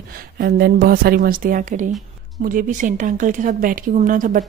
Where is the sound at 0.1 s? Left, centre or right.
Right.